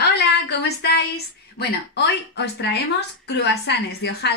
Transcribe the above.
Hola, ¿cómo estáis? Bueno, hoy os traemos croissants de hojaldre.